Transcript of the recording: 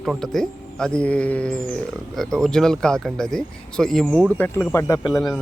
ఉంటుంది, అది ఒరిజినల్ కాకండి అది. సో ఈ 3 పెట్టలకు పడ్డ పిల్లలు.